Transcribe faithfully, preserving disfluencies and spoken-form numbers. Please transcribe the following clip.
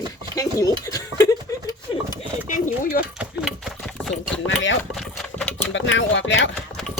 แห้งหิว แห้งหิวอยู่ ส่งกลิ่นมาแล้ว กลิ่นบักนาวออกแล้ว